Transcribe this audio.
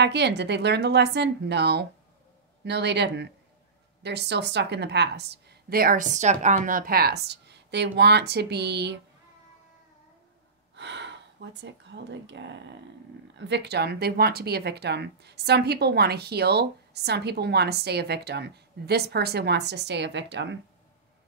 In. Did they learn the lesson? No. No, they didn't. They're still stuck in the past. They are stuck on the past. They want to be, what's it called again? Victim. They want to be a victim. Some people want to heal. Some people want to stay a victim. This person wants to stay a victim.